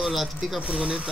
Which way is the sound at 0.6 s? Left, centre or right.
Centre.